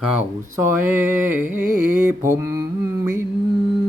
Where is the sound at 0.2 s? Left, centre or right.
Centre.